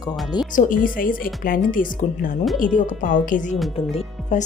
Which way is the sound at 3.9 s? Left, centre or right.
Left.